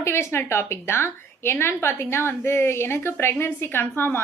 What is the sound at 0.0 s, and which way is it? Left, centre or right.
A woman's voice, left.